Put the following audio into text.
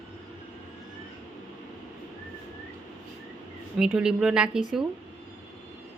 મીઠો લીમડો નાખીશું.